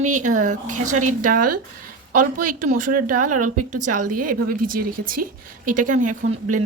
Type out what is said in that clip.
আমি খেসারির ডাল, অল্প একটু মসুরের ডাল আর অল্প একটু চাল দিয়ে এভাবে ভিজিয়ে রেখেছি। এটাকে আমি এখন ব্লেন্ড।